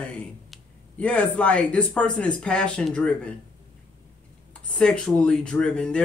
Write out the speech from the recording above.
Yeah, it's like this person is passion driven, sexually driven.